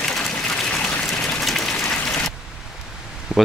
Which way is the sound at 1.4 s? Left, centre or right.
Centre.